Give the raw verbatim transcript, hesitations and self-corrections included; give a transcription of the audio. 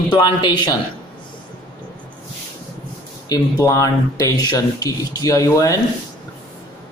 Implantation, implantation, T, T I O N.